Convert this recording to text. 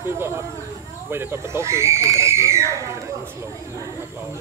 គឺគាត់អត់អ្វីដែលគាត់បន្ទោសគឺអ៊ីនធឺណិតយើងអត់ល្អ។